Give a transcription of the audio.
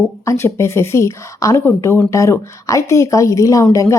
అని చెప్పేసేసి అనుకుంటూ ఉంటారు. అయితే ఇక ఇదిలా ఉండంగా.